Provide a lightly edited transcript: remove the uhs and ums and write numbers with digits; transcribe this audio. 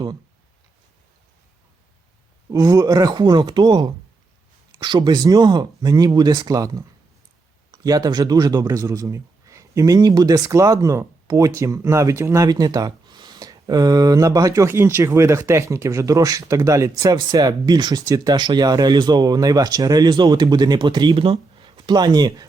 В рахунок того, що без нього мені буде складно. Я це вже дуже добре зрозумів. І мені буде складно потім, навіть не так. На багатьох інших видах техніки, вже дорожчих і так далі, це все в більшості те, що я реалізовував найважче, реалізовувати буде не потрібно. В плані.